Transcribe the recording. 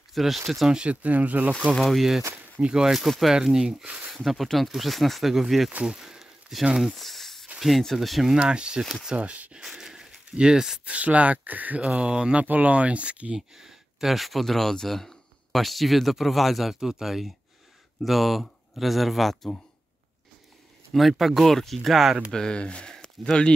Które szczycą się tym, że lokował je Mikołaj Kopernik na początku XVI wieku, 1518 czy coś. Jest szlak napoleoński też po drodze. Właściwie doprowadza tutaj do rezerwatu. No i pagórki, garby, doliny.